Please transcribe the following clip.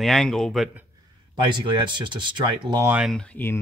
The angle, but basically that's just a straight line in.